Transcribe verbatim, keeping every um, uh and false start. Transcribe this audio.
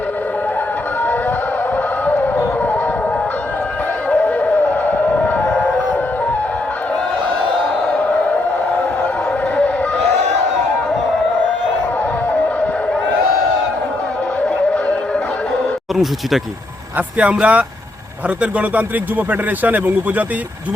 কর্মসূচিটা কি? আজকে আমরা ভারতের গণতান্ত্রিক যুব ফেডারেশন এবং উপজাতি যুব।